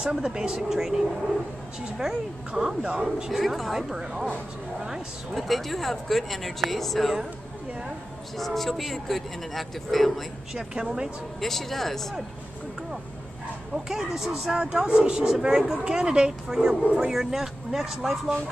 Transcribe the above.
Some of the basic training. She's a very calm dog. She's not Very calm. Hyper at all. She's a nice sweetheart. But they do have good energy, so Yeah. She'll be a good in an active family. She have kennel mates? Yes, she does. Good. Good girl. Okay, this is Dulcie. She's a very good candidate for your next lifelong.